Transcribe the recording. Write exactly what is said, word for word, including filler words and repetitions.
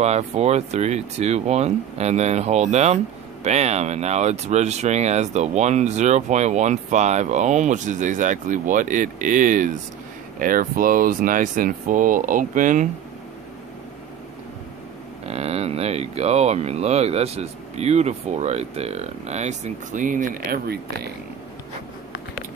Five, four, three, two, one, and then hold down. Bam, and now it's registering as the one zero point one five ohm, which is exactly what it is. Airflow's nice and full open. And there you go. I mean, look, that's just beautiful right there. Nice and clean and everything.